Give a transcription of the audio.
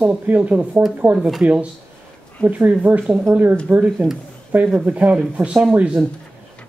Appeal to the Fourth Court of Appeals, which reversed an earlier verdict in favor of the county. For some reason,